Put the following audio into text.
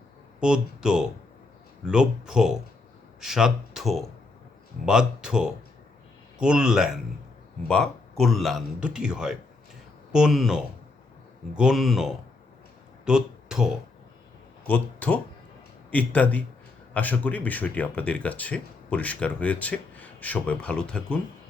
পদ্য, লভ্য, সাধ্য, বাধ্য, কল্যাণ বা কল্যাণ দুটি হয়, পণ্য, গণ্য, তথ্য, কথ্য ইত্যাদি। আশা করি বিষয়টি আপনাদের কাছে পরিষ্কার হয়েছে। সবাই ভালো থাকুন।